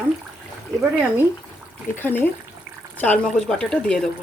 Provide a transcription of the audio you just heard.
এবারে আমি এখানে চারমগজ বাটাটা দিয়ে দেবো।